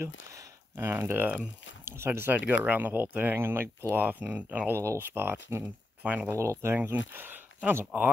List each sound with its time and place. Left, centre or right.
0.0 s speech: right
0.7 s speech: right
2.3 s speech: right
4.7 s speech: right
6.0 s speech: right
6.3 s speech: right
6.7 s speech: right